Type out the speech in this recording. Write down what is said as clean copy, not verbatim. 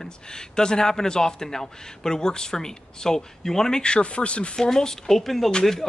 Doesn't happen as often now, but it works for me. So you want to make sure, first and foremost, open the lid.